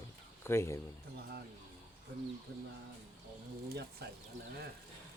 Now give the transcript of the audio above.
เคยเห็นบ่ แต่ว่าเพิ่นว่าเอาหมูยัดใส่แล้วนะ